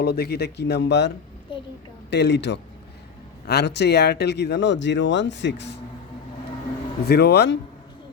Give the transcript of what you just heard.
বলো দেখি এটা কি নাম্বার? টেলিটক। আর হচ্ছে এয়ারটেল কি জানো? 016 01।